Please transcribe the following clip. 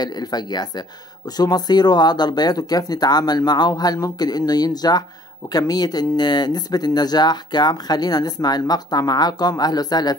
الفقاسة، وشو مصيره هذا البيض وكيف نتعامل معه، وهل ممكن انه ينجح، وكمية نسبة النجاح كام. خلينا نسمع المقطع معاكم. أهلا وسهلا.